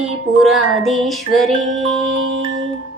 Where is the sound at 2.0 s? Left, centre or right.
Right.